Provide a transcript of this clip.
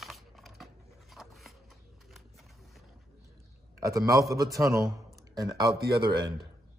At the mouth of a tunnel and out the other end.